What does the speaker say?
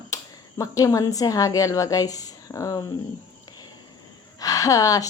ಮಕ್ಳ ಮನಸ್ಸೇ ಹಾಗೆ ಅಲ್ವಾ ಗೈಸ್.